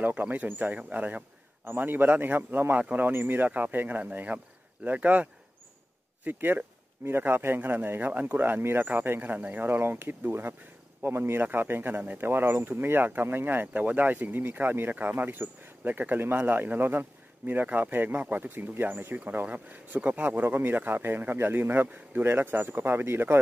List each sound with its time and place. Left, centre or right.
0.0 s speech: right